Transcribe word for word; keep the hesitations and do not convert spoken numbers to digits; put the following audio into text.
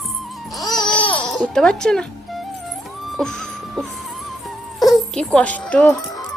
উঠতে পারছে না। উফ উফ, কি কষ্ট।